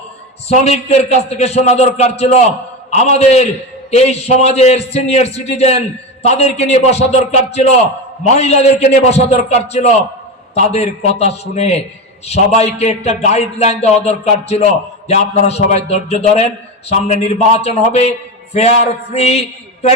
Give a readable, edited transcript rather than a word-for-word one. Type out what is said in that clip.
শ্রমিকদের কাছ থেকে শোনা দরকার ছিল, আমাদের এই সমাজের সিনিয়র সিটিজেন তাদেরকে নিয়ে বসা দরকার ছিল, মহিলাদেরকে নিয়ে বসা দরকার ছিল। তাদের কথা শুনে সবাইকে একটা গাইডলাইন দেওয়া দরকার ছিল যে আপনারা সবাই ধৈর্য ধরেন, সামনে নির্বাচন হবে, ফেয়ার, ফ্রি।